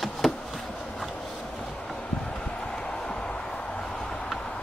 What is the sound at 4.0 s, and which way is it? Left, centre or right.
Vehicle, centre.